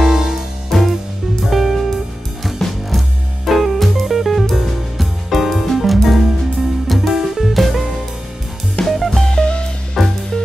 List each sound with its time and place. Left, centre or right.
0.0 s music: centre
0.7 s music: centre
1.4 s music: centre
8.8 s music: centre
9.2 s music: left
10.0 s music: centre